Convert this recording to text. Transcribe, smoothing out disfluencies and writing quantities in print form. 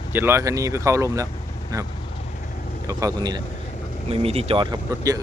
700คันนี้ไปเข้าร่มแล้วนะครับ เดี๋ยวเข้าตรงนี้แหละ ไม่มีที่จอดครับรถเยอะ